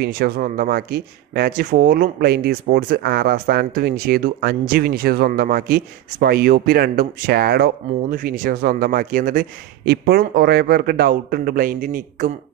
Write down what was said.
Finishers സ്വന്തമാക്കി. Match 4-ലും blind sports ആറാം സ്ഥാനത്ത് ഫിനിഷ് ചെയ്തു, 5 ഫിനിഷേഴ്സ് സ്വന്തമാക്കി. സ്പൈയോപ്പി 2ഉം ഷാഡോ 3 ഫിനിഷേഴ്സ് സ്വന്തമാക്കി. എന്നിട്ട് ഇപ്പോഴും കുറേ പേർക്ക് ഡൗട്ടുണ്ട് ബ്ലൈൻഡ് നിൽക്കും.